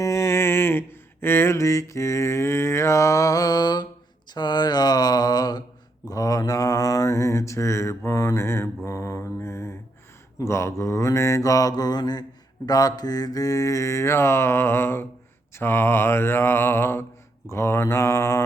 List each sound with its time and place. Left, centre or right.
0.0 s music: left
4.4 s mantra: left